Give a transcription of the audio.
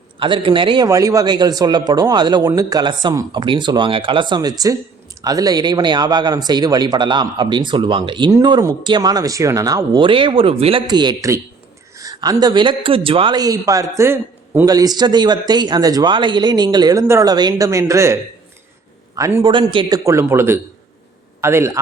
அதற்கு நிறைய வழிவகைகள் சொல்லப்படும். அதில் ஒன்று கலசம் அப்படின்னு சொல்லுவாங்க. கலசம் வச்சு அதில் இறைவனை ஆவாகனம் செய்து வழிபடலாம் அப்படின்னு சொல்லுவாங்க. இன்னொரு முக்கியமான விஷயம் என்னன்னா, ஒரே ஒரு விளக்கு ஏற்றி அந்த விளக்கு ஜுவாலையை பார்த்து உங்கள் இஷ்ட தெய்வத்தை அந்த ஜுவாலையிலே நீங்கள் எழுந்தருள வேண்டும் என்று அன்புடன் கேட்டுக்கொள்ளும் பொழுது அதில்